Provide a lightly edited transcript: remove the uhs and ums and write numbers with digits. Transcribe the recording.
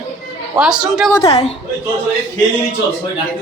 ওয়াশরুমটা কোথায়? খেয়ে নিবি, চল সবাই।